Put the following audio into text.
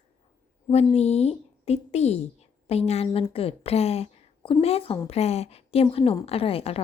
วันนี้ติ๊ตี่ไปงานวันเกิดแพร คุณแม่ของแพรเตรียมขนมอร่อย